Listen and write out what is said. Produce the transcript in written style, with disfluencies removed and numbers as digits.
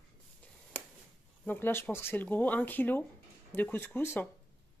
Donc là, je pense que c'est le gros, 1 kilo de couscous.